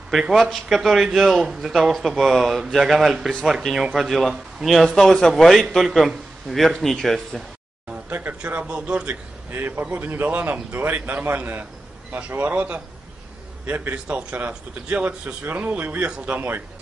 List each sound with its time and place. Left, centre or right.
0.3 s a man's voice: centre
1.7 s a man's voice: centre
4.8 s a man's voice: centre
8.1 s a man's voice: right
8.6 s a man's voice: right
9.5 s a man's voice: right